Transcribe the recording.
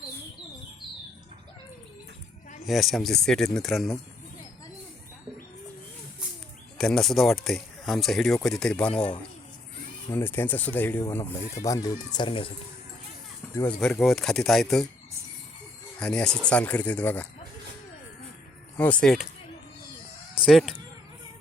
हे असे आमचे सेट आहेत मित्रांनो. त्यांनासुद्धा वाटतंय आमचा व्हिडिओ कधीतरी बनवावा, म्हणूनच त्यांचासुद्धा व्हिडिओ बनवला. इथं बांधले होते चरण्यासाठी. दिवसभर गवत खातीत आहेत आणि अशी चाल करतात बघा. हो सेठ, सेठ.